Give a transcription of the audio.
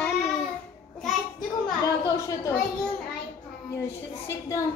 Guys, look at my Go, go, Shuto. My own iPad. Yeah, sit down.